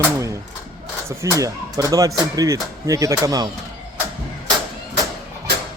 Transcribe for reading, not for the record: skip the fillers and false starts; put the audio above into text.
Софія, передавай всім привіт. Нікіта канал.